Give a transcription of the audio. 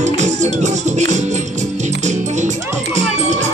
Supposed to be.